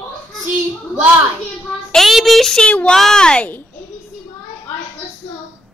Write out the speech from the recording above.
C Y. A B C Y. A B C Y. All right, let's go.